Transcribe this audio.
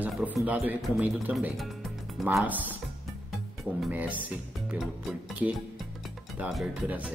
Aprofundado, eu recomendo também. Mas comece pelo porquê da abertura.